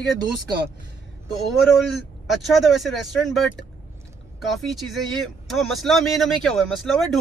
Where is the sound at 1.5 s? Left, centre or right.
Centre.